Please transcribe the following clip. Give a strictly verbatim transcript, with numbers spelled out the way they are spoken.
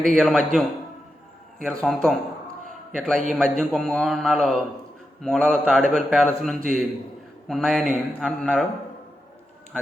వీళ్ళ మద్యం వీళ్ళ సొంతం. ఇట్లా ఈ మద్యం కుంభకోణాలు మూలాలు తాడేపల్లి ప్యాలెస్ నుంచి ఉన్నాయని అంటున్నారు.